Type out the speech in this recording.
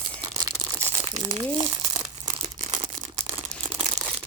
See?